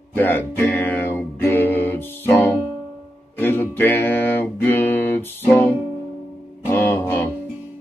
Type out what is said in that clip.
That damn good song is a damn good song. Uh-huh.